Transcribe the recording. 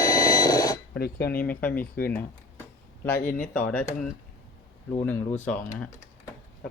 พอดีเครื่องนี้ไม่ค่อยมีคลื่นนะ line in นี้ต่อได้ทั้งรู1รู2นะฮะ